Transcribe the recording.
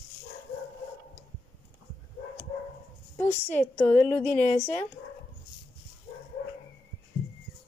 Pussetto dell'Udinese.